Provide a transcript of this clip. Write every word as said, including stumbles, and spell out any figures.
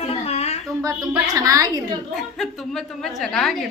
ತುಂಬಾ ತುಂಬಾ ಚೆನ್ನಾಗಿರ್ಲಿ. ತುಂಬ ತುಂಬ ಚೆನ್ನಾಗಿರ್ಲಿ.